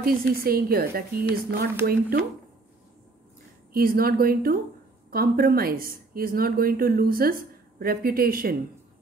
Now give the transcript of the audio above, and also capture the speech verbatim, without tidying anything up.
Is he saying here? That he is not going to he is not going to compromise. He is not going to lose his reputation.